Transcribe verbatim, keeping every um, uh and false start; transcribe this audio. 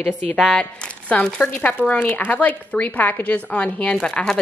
To see that. Some turkey pepperoni. I have like three packages on hand, but I have a